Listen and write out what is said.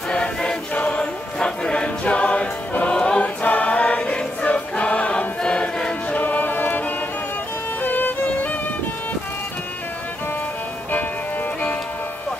And joy, comfort and joy, oh, tidings of comfort and joy.